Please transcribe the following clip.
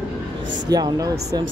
Y'all know Sims.